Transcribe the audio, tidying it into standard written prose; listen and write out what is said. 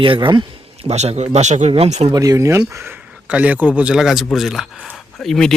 গ্রাম, বাসাকৈর গ্রাম, Phulbari union, Kaliakair উপজেলা, গাজীপুর জেলা।